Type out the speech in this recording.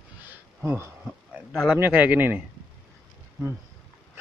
Dalamnya kayak gini nih.